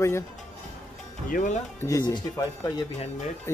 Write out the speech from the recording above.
भैया? ये वाला? जी। 65 का, ये भी हैंडमेड।